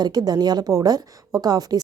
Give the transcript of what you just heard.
ధనియాల పౌడర్, ఒక half tea.